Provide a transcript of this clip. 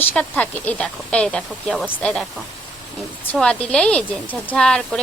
পরিষ্কার থাকে। এই দেখো, এই দেখো কি অবস্থা, এই দেখো ছোঁয়া দিলেই এই যে ঝাড় করে।